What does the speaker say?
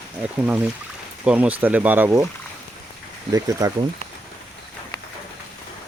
এখন আমি কর্মস্থলে বাড়াবো, দেখতে থাকুন।